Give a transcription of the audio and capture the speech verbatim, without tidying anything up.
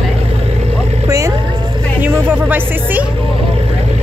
Quinn, can you move over by Sissy?